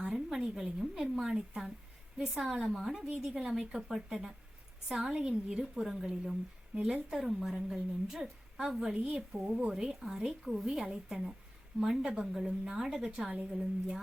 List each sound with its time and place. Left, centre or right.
0.0 s a woman's voice: centre
4.9 s a woman's voice: centre
6.7 s a woman's voice: right
7.1 s a woman's voice: centre